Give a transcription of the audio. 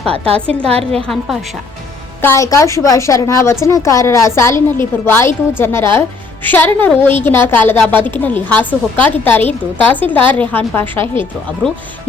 ತಹಸೀಲ್ದಾರ್ ರೆಹಾನ್ ಪಾಷಾ. ಕಾಯಕ ಶಿವ ಶರಣ ವಚನಕಾರರ ಸಾಲಿನಲ್ಲಿ ಬರುವ ಐದು ಜನರ ಶರಣರು ಈಗಿನ ಕಾಲದ ಬದುಕಿನಲ್ಲಿ ಹಾಸುಹೊಕ್ಕಾಗಿದ್ದಾರೆ ಎಂದು ತಹಸೀಲ್ದಾರ್ ರೆಹಾನ್ ಪಾಷಾ ಹೇಳಿದರು. ಅವರು.